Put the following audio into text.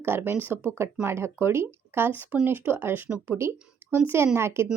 ಕರ್ಬೇವಿನ ಸೊಪ್ಪು ಕಟ್ ಮಾಡಿ ಹಾಕ್ಕೊಳ್ಳಿ. 1/4 ಸ್ಪೂನಷ್ಟು ಅರಿಶಿನ ಪುಡಿ, ಹುಣಸೆಹಣ್ಣು ಹಾಕಿದ.